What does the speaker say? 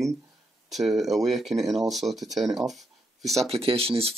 To awaken it and also to turn it off. This application is